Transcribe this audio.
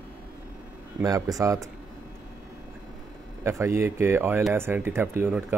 मैं आपके साथ FIA के oil gas anti theft unit का।